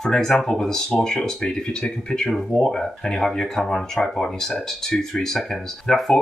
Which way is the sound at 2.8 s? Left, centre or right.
Centre.